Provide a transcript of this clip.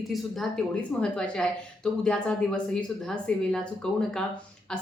तिथीसुद्धा तेवढीच महत्त्वाची आहे. तर उद्याचा दिवसही सुद्धा सेवेला चुकवू नका.